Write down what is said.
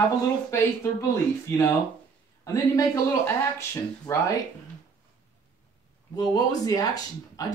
Have a little faith or belief, you know, and then you make a little action, right? Well, what was the action? I